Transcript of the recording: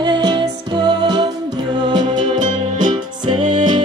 Escondió.